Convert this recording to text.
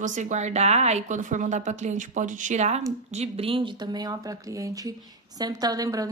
Você guardar, aí quando for mandar pra cliente pode tirar de brinde também, ó, pra cliente. Sempre tá lembrando.